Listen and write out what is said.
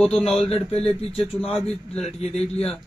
वो तो नवलगढ़ पहले पीछे चुनाव भी लड़के देख लिया।